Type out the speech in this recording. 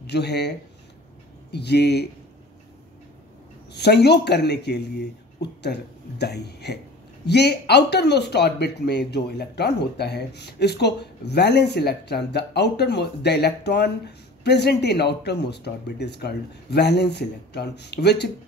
जो है ये संयोग करने के लिए उत्तरदायी है। ये outer most orbit में जो इलेक्ट्रॉन होता है इसको valence electron, the electron present in outermost orbit is called valence electron, which